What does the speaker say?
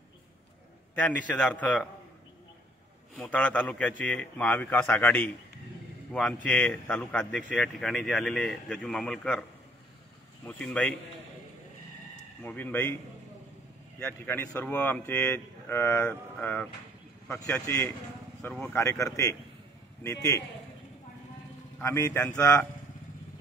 त्या निषेधार्थ मोताळा तालुक्याचे महाविकास आघाडी व आमचे तालुका अध्यक्ष या ठिकाणी जे आलेले गजू मामलकर, मोहसिनभाई, मोबिनभाई, या ठिकाणी सर्व आमचे पक्षाचे सर्व कार्यकर्ते, नेते, आम्ही त्यांचा.